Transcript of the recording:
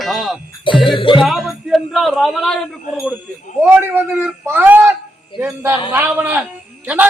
எனக்கு ஒரு ஆபத்து என்றால் ராவணா என்று குரல் கொடுத்தேன். ஓடி வந்து நிற்பான் இந்த ராவணன். என்ன?